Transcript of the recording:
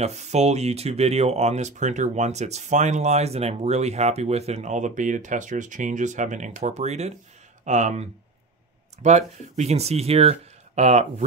A full YouTube video on this printer once it's finalized and I'm really happy with it and all the beta testers changes have been incorporated. But we can see here,